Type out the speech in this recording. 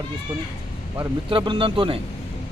చేసుకొని వారి మిత్ర బృందంతోనే.